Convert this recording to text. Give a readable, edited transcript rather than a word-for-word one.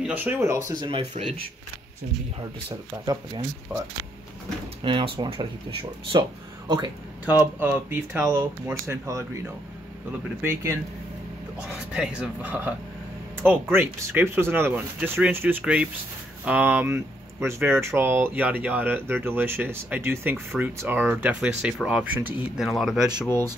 I'll show you what else is in my fridge. It's gonna be hard to set it back up again, but and I also want to try to keep this short. So, okay, tub of beef tallow, more San Pellegrino, a little bit of bacon, all those bags of, oh, grapes. Grapes was another one. Just to reintroduce grapes. Resveratrol, yada yada, they're delicious. I do think fruits are definitely a safer option to eat than a lot of vegetables.